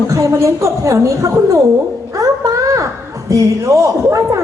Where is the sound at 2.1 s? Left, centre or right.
Right.